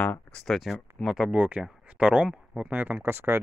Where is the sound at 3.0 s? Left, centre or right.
Right.